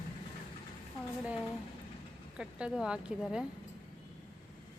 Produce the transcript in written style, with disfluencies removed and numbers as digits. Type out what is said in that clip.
ಒಳಗಡೆ ಕಟ್ಟೋದು ಹಾಕಿದ್ದಾರೆ.